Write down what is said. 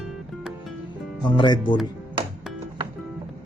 Ang Red Bull.